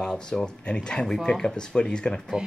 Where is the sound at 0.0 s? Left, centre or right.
Centre.